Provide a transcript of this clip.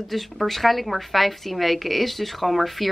Het dus waarschijnlijk maar 15 weken is. Dus gewoon maar 4